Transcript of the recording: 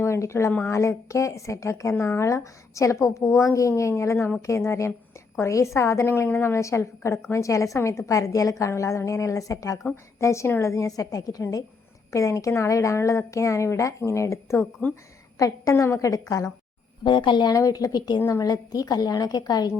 വേണ്ടിയിട്ടുള്ള മാലയൊക്കെ സെറ്റാക്കുക. നാളെ ചിലപ്പോൾ പോകാൻ കഴിഞ്ഞ് കഴിഞ്ഞാൽ നമുക്ക് എന്താ പറയുക, കുറേ സാധനങ്ങളിങ്ങനെ നമ്മൾ ഷെൽഫിൽ കിടക്കുമ്പോൾ ചില സമയത്ത് പരതിയാൽ കാണില്ല. അതുകൊണ്ട് ഞാൻ എല്ലാം സെറ്റാക്കും. ധനുഷിനുള്ളത് ഞാൻ സെറ്റാക്കിയിട്ടുണ്ട്. അപ്പോൾ ഇതെനിക്ക് നാളെ ഇടാനുള്ളതൊക്കെ ഞാനിവിടെ ഇങ്ങനെ എടുത്ത് വെക്കും. പെട്ടെന്ന് നമുക്ക് എടുക്കാമല്ലോ. അപ്പോൾ ഇത് കല്യാണ വീട്ടിൽ പിറ്റേന്ന് നമ്മളെത്തി. കല്യാണമൊക്കെ കഴിഞ്ഞു.